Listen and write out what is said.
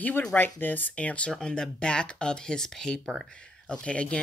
He would write this answer on the back of his paper. Okay, again,